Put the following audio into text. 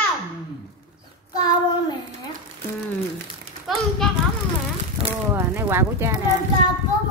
Con mẹ. Ừ. Con cho cả mẹ. Ồ, này quà của cha nè.